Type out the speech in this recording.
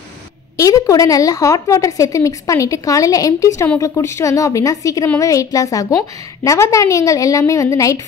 இது கூட நல்ல ஹாட் வாட்டர் சேர்த்து மிக்ஸ் பண்ணிவிட்டு காலையில் எம்டி ஸ்டொமக்கில் குடிச்சிட்டு வந்தோம் அப்படின்னா சீக்கிரமாகவே வெயிட் லாஸ் ஆகும். நவதானியங்கள் எல்லாமே வந்து நைட்